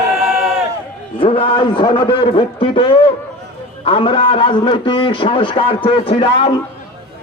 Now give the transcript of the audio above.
জুলাই সনদের ভিত্তিতে আমরা রাজনৈতিক সংস্কার চেয়েছিলাম।